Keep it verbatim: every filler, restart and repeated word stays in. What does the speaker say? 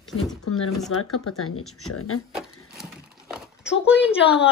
Kinetik kumlarımız var. Kapat anneciğim şöyle. Çok oyuncağı var.